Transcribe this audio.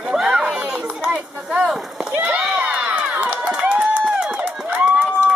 Nice, nice, go, go. Yeah! Nice.